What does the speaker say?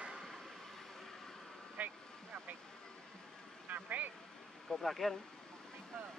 Pig, pig, pig. Kop ra kia.